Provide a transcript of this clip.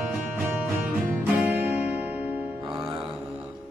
아.